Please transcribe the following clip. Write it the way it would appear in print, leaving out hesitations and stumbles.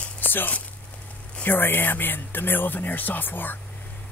So, here I am in the middle of an airsoft war.